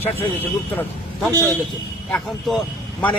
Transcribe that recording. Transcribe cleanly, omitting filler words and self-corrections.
শেষ হয়ে গেছে, লুটতরাজ ধ্বংস হয়ে গেছে। এখন তো মানে।